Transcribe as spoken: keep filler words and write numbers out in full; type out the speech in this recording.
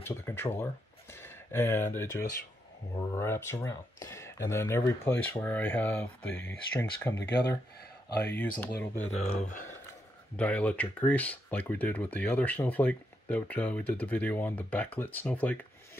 To the controller, and it just wraps around. And then every place where I have the strings come together, I use a little bit of dielectric grease like we did with the other snowflake that uh, we did the video on, the backlit snowflake.